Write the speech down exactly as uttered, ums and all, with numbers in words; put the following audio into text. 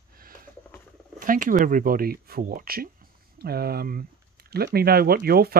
Thank you everybody for watching. Um, let me know what your